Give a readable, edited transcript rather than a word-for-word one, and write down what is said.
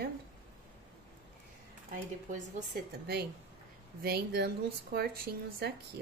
Aí, depois você também vem dando uns cortinhos aqui,